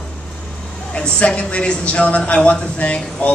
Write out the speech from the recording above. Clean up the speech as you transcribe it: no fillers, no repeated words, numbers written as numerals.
And second, ladies and gentlemen, I want to thank all